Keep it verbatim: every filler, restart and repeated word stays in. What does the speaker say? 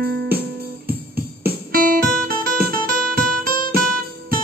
(no speech)